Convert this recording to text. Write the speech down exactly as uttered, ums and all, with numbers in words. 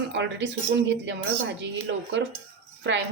Already सुकून घेतल्यामुळं भाजी ही लवकर फ्राय.